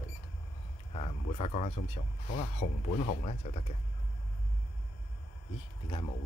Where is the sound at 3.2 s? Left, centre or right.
Left.